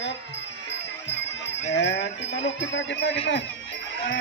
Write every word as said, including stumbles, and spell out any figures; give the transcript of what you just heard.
ครับ แดงขึ้นมาลูกขึ้นมาขึ้นมาขึ้นมา